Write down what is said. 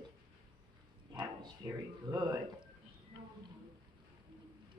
That was very good.